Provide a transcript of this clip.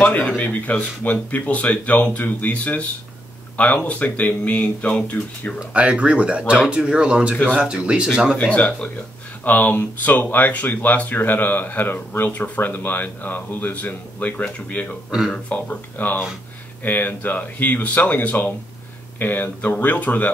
Funny to me because when people say don't do leases, I almost think they mean don't do HERO. I agree with that. Right? Don't do HERO loans if you don't have to. Leases, I'm a fan. Exactly, yeah. So I actually last year had a realtor friend of mine who lives in Lake Rancho Viejo, right here in Fallbrook, and he was selling his home, and the realtor that